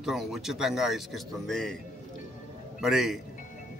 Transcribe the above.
ఉచితంగా ఇసుకిస్తుంది. మరి.